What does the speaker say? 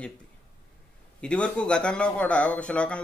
చెప్పి. ఇదివరకు గతంలో కూడా ఒక శ్లోకంలో.